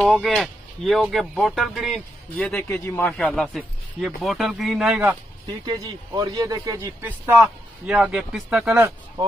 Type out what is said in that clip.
हो गए, ये हो गया बोटल ग्रीन। ये देखे जी माशाल्लाह से ये बोटल ग्रीन आएगा, ठीक है जी। और ये देखे जी पिस्ता, ये आ गया पिस्ता कलर।